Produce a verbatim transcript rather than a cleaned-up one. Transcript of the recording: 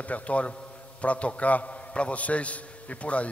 Repertório para tocar para vocês e por aí.